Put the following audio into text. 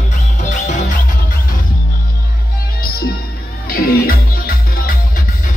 C K.